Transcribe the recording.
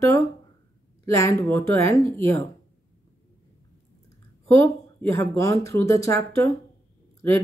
Land, Water and Air. Hope you have gone through the chapter, read.